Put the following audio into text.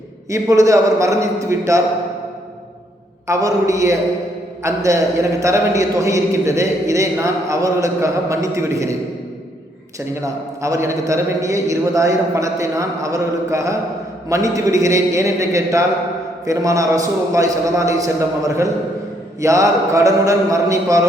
இப்பொழுது அவர் மரணித்து விட்டார். அவருடைய அந்த எனக்கு தர வேண்டிய தொகை இருக்கின்றது, இதை நான் அவர்களுக்காக மன்னித்து விடுகிறேன். சரிங்களா? அவர் எனக்கு தர வேண்டிய 20,000 பணத்தை நான் அவர்களுக்காக மன்னித்து விடுகிறேன். ஏனென்று கேட்டால், பெருமானார் ரசூலுல்லாஹி ஸல்லல்லாஹு அலைஹி வஸல்லம் அவர்கள் யார் கடனுடன் மரணிப்பாரோ